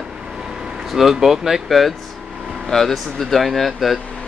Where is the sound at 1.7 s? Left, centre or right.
Centre.